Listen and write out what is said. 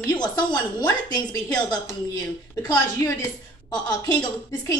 You, or someone wanted things to be held up from you because you're this king of